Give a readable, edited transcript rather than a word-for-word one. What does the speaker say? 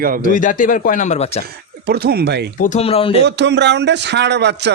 দুই দাঁতে এবার কয় নাম্বার বাচ্চা? প্রথম ভাই। প্রথম রাউন্ডে। প্রথম রাউন্ডে ষাঁড় বাচ্চা।